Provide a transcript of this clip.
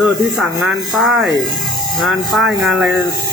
ที่สั่งงานป้าย งานป้ายงานอะไร